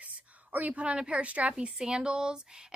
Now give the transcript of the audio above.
Or you put on a pair of strappy sandals.